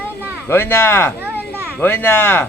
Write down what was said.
Govinda Govinda.